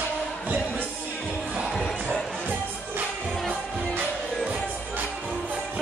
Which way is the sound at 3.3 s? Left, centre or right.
Centre.